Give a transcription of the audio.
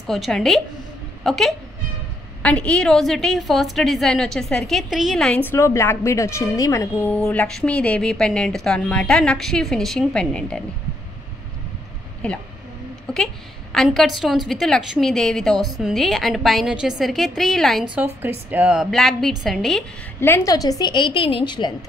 చేసుకోవచ్చండి. Okay, and ఈ రోజుటి ఫస్ట్ డిజైన్ వచ్చేసరికి 3 లైన్స్లో బ్లాక్ బీడ్ వచ్చింది మనకు లక్ష్మీదేవి పెండెంట్తో అనమాట. నక్షి ఫినిషింగ్ పెండెంట్ అండి ఇలా. Okay, uncut stones with లక్ష్మీదేవితో వస్తుంది. అండ్ పైన వచ్చేసరికి 3 lines of black beads అండి. లెంత్ వచ్చేసి 18 ఇంచ్ లెంత్.